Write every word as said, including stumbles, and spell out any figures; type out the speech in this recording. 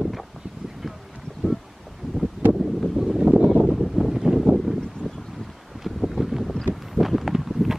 (no speech)